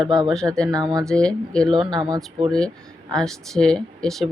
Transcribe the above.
বাবার সাথে নামাজে গেল, নামাজ পড়ে আসছে, এসে।